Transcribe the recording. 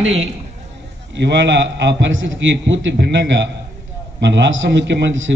కానీ ఇవాళ ఆ పరిస్థితికి పూర్తి భిన్నంగా మన రాష్ట్ర ముఖ్యమంత్రి శ్రీ